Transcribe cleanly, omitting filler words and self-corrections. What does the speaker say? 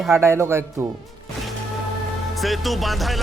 हा डायलॉग ऐकतो. सेतू बांधायला.